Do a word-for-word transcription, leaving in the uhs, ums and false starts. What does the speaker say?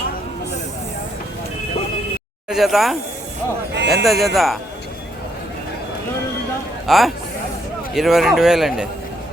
జత ఎంత జత? ఆ? ఇరవై రెండు వేలండి.